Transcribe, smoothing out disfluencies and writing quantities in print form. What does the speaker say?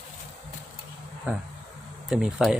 จะมีไฟ